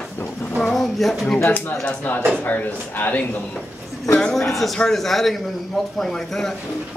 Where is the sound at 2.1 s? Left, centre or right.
Left.